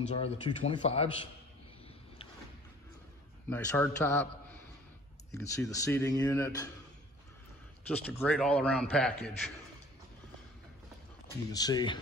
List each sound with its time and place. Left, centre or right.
0.1 s speech: centre
3.4 s speech: centre
5.3 s speech: centre
7.9 s speech: centre
11.5 s speech: centre